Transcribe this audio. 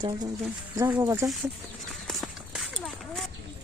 যাও যাও যাও যাও বাবা, যাও যাও।